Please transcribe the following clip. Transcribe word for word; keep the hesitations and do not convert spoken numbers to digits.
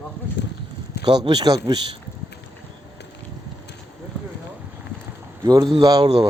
Kalkmış kalkmış. Gördüm daha orada bak.